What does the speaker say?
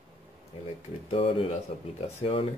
El escritorio y las aplicaciones.